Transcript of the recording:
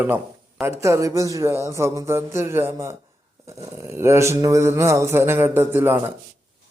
അടുത്ത അറിയിപ്പ്: സംസ്ഥാനത്ത് ക്ഷേമ റേഷൻ വിതരണം അവസാന ഘട്ടത്തിലാണ്.